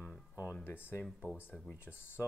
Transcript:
On the same post that we just saw.